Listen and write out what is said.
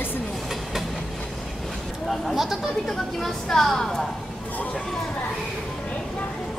ですね。また旅人が来ました。